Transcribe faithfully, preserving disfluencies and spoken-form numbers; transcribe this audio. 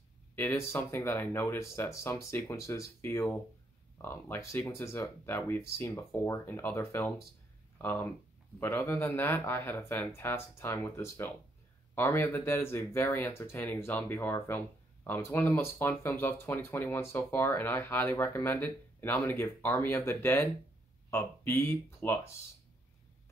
It is something that I noticed that some sequences feel um, like sequences that we've seen before in other films. Um, but other than that, I had a fantastic time with this film. Army of the Dead is a very entertaining zombie horror film. Um, it's one of the most fun films of twenty twenty-one so far, and I highly recommend it. And I'm gonna give Army of the Dead a B plus.